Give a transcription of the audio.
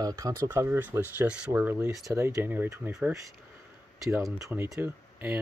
Console covers, which just were released today, January 21st, 2022. And